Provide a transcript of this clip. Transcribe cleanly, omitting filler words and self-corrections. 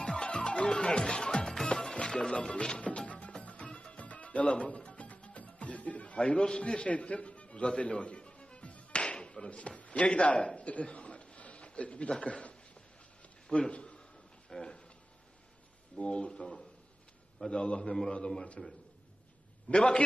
Buyur kardeşim. Gel lan buraya. Gel lan bu. Hayır olsun diye şey ettim. Uzat elini bakayım. Parası. Yürü git abi. Bir dakika. Buyurun. He. Bu olur tamam. Hadi Allah ne muradın varsa ver. Ne bakıyorsun?